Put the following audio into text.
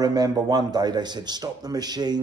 Remember one day they said, stop the machine.